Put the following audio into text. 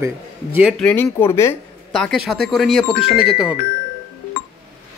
যে ট্রেনিং করবে তাকে সাথে করে নিয়ে প্রতিষ্ঠানে যেতে হবে।